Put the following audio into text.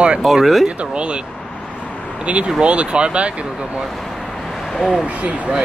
Oh, really? You have to roll it. I think if you roll the car back, it'll go more. Oh shit, he's right.